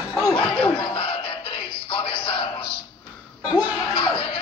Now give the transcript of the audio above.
Quando eu contar até três, começamos.